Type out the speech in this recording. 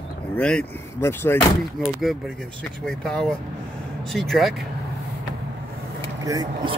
All right, left side seat, no good, but I get a six-way power seat track. Okay, let's